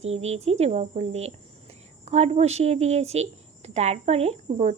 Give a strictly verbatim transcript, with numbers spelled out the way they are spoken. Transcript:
দিয়েছি জবা ফুল দিয়ে, ঘট বসিয়ে দিয়েছি। তো তারপরে।